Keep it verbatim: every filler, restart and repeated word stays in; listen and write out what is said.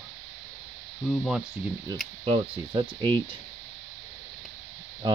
Who wants to give me... Well, let's see. So that's eight.